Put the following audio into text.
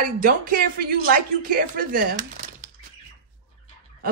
Don't care for you like you care for them.